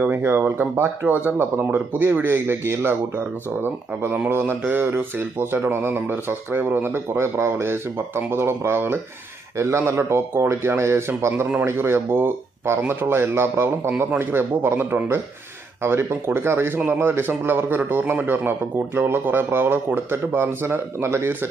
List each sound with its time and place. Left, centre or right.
0.0 s speech: right